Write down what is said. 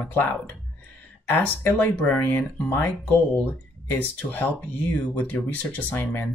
McLeod. As a librarian, my goal is to help you with your research assignment.